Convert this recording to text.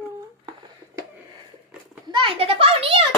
இந்தா இந்த டப்பாவை நீயே.